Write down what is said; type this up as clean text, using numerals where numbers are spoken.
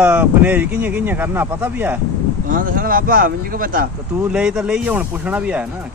परहेज कि'यां कि'यां करना, पता बी ऐ? तुहां दस्सना बाबा, मिगी केह् पता। ते तू लेई ते लेई, हुन पुच्छना बी ऐ ना।